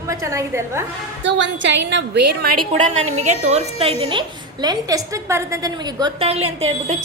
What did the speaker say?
ತುಂಬ ಚೆನ್ನಾಗಿದೆ ಅಲ್ವಾ? ಸೊ ಒಂದು ಚೈನ್ನ ವೇರ್ ಮಾಡಿ ಕೂಡ ನಾನು ನಿಮಗೆ ತೋರಿಸ್ತಾ ಇದ್ದೀನಿ. ಲೆಂತ್ ಎಷ್ಟಕ್ಕೆ ಬರುತ್ತೆ ಅಂತ ನಿಮಗೆ ಗೊತ್ತಾಗಲಿ ಅಂತ ಹೇಳ್ಬಿಟ್ಟು.